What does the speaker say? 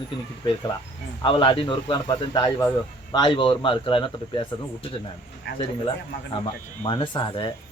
நிக்கிட்டு போயிருக்கலாம். அவளை அடி நொறுக்கலான்னு பார்த்தேன். தாய் வாய் ஓரமா இருக்கலாம், என்ன தப்பு பேசுறதுன்னு விட்டுட்டேன் நான். சரிங்களா? ஆமா, மனசார.